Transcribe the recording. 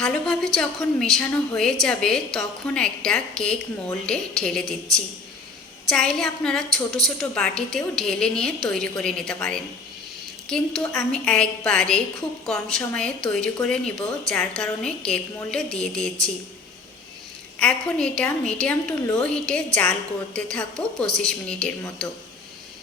ভালোভাবে যখন মেশানো হয়ে যাবে তখন একটা কেক মোল্ডে ঢেলে দিচ্ছি। চাইলে আপনারা ছোট ছোট বাটিতেও ঢেলে নিয়ে তৈরি করে নিতে পারেন, কিন্তু আমি একবারে খুব কম সময়ে তৈরি করে নিব, যার কারণে কেক মোল্ডে দিয়ে দিয়েছি। এখন এটা medium to low হিটে জাল করতে থাকবো 25 মিনিটের মতো।